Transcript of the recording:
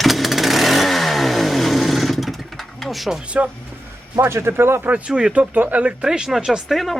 Ну що, все. Бачите, пила працює. Тобто електрична частина.